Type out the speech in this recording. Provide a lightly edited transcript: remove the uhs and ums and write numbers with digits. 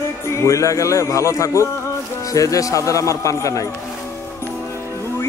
ভুইলা গেলে ভালো থাকুক সে যে সাদের আমার পানকানাই।